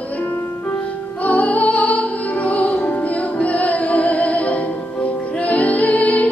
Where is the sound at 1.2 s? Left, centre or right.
Left.